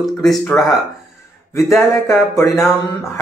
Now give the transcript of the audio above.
उत्कृष्ट रहा। विद्यालय का परिणाम।